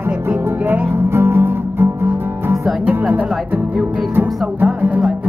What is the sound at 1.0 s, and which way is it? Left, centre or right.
Music, right.